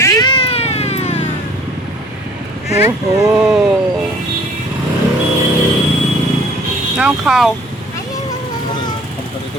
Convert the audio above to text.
ওহো, নাও খাও।